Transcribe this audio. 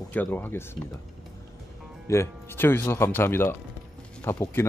복귀하도록 하겠습니다. 예, 시청해주셔서 감사합니다. 다 복귀는.